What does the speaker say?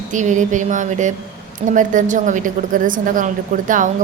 சித்தி வீடு, பெரியம்மா வீடு, இந்த மாதிரி தெரிஞ்சவங்க வீட்டுக்கு கொடுக்குறது, சொந்தக்காரங்க வீட்டுக்கு கொடுத்து அவங்க.